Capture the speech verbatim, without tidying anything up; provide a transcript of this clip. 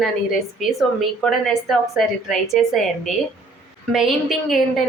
ఈ recipe. So మీకు కూడా నచ్చితే ఒకసారి ట్రై చేసేయండి. మెయిన్ థింగ్ ఏంటంటే.